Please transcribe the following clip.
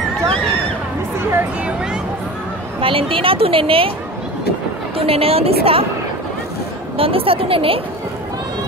You see her earrings? Valentina, tu nené. ¿Tu nené dónde está? ¿Dónde está tu nené?